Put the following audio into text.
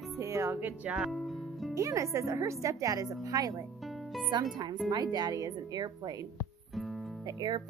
Exhale. Good job. Anna says that her stepdad is a pilot. Sometimes my daddy is an airplane. The airplane.